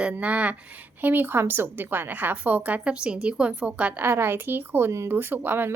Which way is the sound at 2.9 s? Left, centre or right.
Centre.